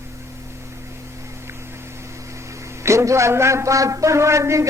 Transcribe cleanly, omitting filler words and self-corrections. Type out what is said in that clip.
কিন্তু আল্লাহ পাক পরওয়ারদিগার।